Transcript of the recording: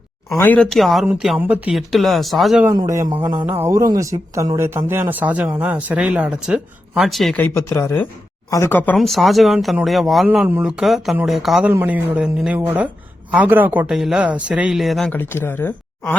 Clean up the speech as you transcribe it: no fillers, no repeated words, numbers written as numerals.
1658 ஷாஜகானுடைய மகனான அவுரங்கசீப் தன்னுடைய தந்தையான ஷாஜகானை சிறையில் அடைச்சு ஆட்சியை கைப்பற்றுறாரு. அதுக்கப்புறம் ஷாஜகான் தன்னுடைய வாழ்நாள் முழுக்க தன்னுடைய காதல் மனைவியோட நினைவோட ஆக்ரா கோட்டையில சிறையிலேயே தான் கழிக்கிறாரு.